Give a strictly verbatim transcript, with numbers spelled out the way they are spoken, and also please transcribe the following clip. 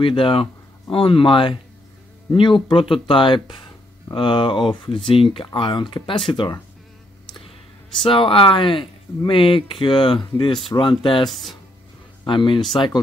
Video on my new prototype uh, of zinc ion capacitor. So I make uh, this run test, I mean cycle.